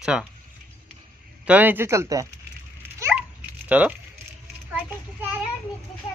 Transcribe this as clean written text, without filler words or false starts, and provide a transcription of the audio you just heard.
अच्छा चलो नीचे चलते हैं। चलो।